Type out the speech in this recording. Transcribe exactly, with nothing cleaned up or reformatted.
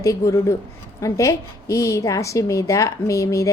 గురుడు. అంటే ఈ రాశి మీద మీ మీద.